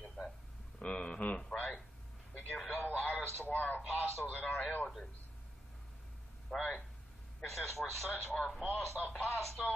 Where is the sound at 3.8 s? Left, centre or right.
Centre.